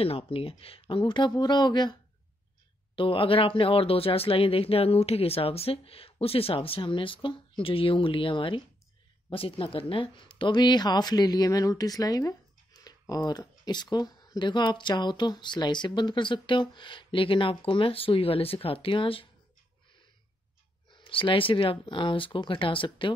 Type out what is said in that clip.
नापनी है। अंगूठा पूरा हो गया। तो अगर आपने और 2-4 सिलाइयाँ देखनी है अंगूठे के हिसाब से, उस हिसाब से हमने इसको, जो ये उंगली है हमारी, बस इतना करना है। तो अभी ये हाफ ले लिए मैंने उल्टी सिलाई में, और इसको देखो आप चाहो तो सिलाई से बंद कर सकते हो, लेकिन आपको मैं सुई वाले सिखाती हूँ आज। सिलाई से भी आप इसको घटा सकते हो।